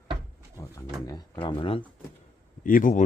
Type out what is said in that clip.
잠깐만요. 그러면은 이 부분.